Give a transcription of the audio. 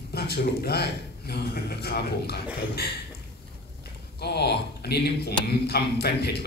พากย์เชอร์ล็อกได้ ครับผมครับ ก็อันนี้นี่ผมทำแฟนเพจ